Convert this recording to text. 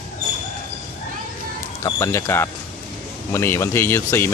กับบรรยากาศ มื้อนี้วันที่ 24